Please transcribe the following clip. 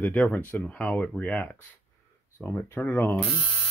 The difference in how it reacts. So I'm going to turn it on.